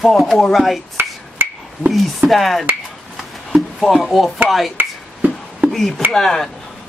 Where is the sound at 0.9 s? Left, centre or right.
Right.